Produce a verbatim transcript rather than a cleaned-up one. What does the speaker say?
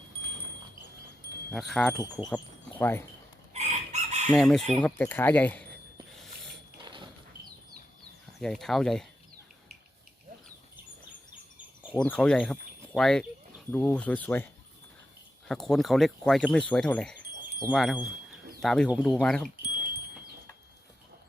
ราคาถูกๆครับ ควาย แม่ไม่สูงครับ แต่ขาใหญ่ ขาใหญ่เท้าใหญ่ โคนเขาใหญ่ครับ ควายดูสวยๆ ถ้าโคนเขาเล็กควายจะไม่สวยเท่าไหร่ ผมว่านะครับตามที่ผมดูมานะครับ